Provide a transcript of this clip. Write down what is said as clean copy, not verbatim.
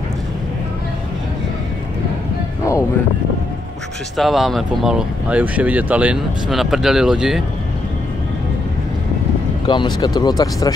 No, my už přistáváme pomalu a je už je vidět Tallinn, jsme na prdeli lodi. Říkám, dneska to bylo tak strašné.